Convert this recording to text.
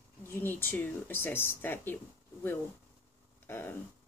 You need to assess that it will.